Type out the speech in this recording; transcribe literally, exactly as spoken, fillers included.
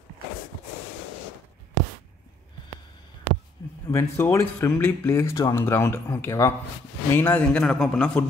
When sole is firmly placed on ground, ஓகேவா? மெயினாக இது எங்கே நடக்கும் அப்படின்னா ஃபுட்.